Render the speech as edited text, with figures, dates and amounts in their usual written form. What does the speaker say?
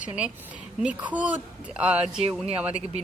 শুনে নিখুঁত যে উনি আমাদেরকে।